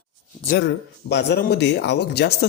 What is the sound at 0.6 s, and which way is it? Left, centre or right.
Speech, left.